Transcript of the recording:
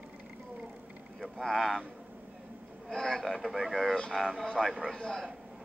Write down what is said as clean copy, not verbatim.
Japan, Trinidad and Tobago and Cyprus.